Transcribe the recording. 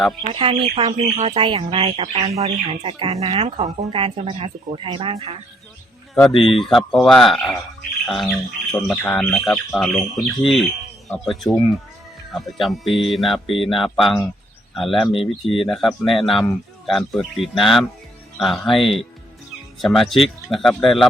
ประธานมีความพึงพอใจอย่างไรกับการบริหารจัดการน้ำของโครงการชลประทานสุโขทัยบ้างคะ ก็ดีครับเพราะว่า ทางชลประทานนะครับลงพื้นที่ประชุม ประจำปีนาปีนาปังและมีวิธีนะครับแนะนำการเปิดปิดน้ำ ให้ สมาชิกนะครับได้รับ